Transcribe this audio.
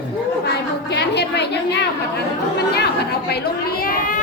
ไปผูกแขนเฮ็ดไว้ยาวๆ ผัดอันมันยาวผัดเอาไปโรงเรีย